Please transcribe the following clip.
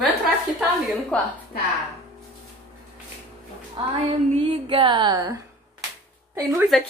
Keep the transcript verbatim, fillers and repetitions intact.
Vou entrar aqui, tá, amiga, no quarto? Tá. Ai, amiga. Tem luz aqui?